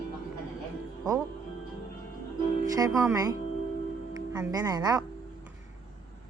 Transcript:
โอ้ ใช่พ่อไหม หันไปไหนแล้ว